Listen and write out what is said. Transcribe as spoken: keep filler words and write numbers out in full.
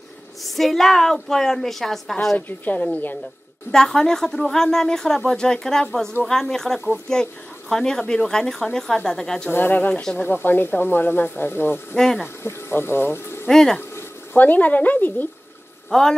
سیله و پایان می‌شه از فرش. او چوچه رو می‌گن. در خانه خود روغن نمی‌خوره، با جای که رفت باز روغن می‌خوره. کوفتی های خانه بی روغنی خانه خود در دیگه جای. نه رقم شو بگو خانه تا معلوم است از ما. اینه. خدا. اینه. خانه مرا ندیدی؟ حالا.